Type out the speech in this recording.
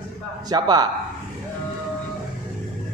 Siapa?